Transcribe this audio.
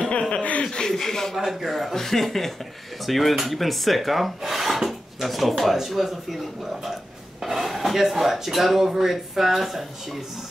She's a bad girl. So you've been sick, huh? That's no fun. She wasn't feeling well, but guess what? She got over it fast and she's.